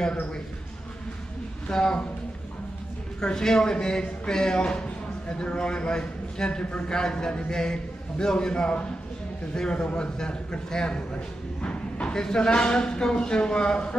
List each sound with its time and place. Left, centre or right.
1.7 s a man's voice: left
3.2 s a man's voice: centre
11.6 s a sound: left
12.2 s a man's voice: centre